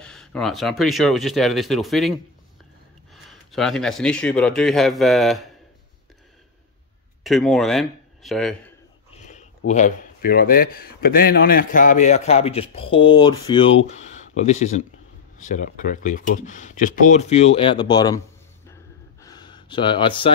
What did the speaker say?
All right, so I'm pretty sure it was just out of this little fitting. So I don't think that's an issue, but I do have two more of them. So we'll have fuel right there. But then on our carby just poured fuel. Well, this isn't set up correctly, of course. Just poured fuel out the bottom. So I'd say